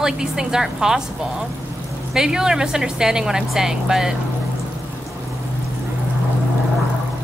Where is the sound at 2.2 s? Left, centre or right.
Centre.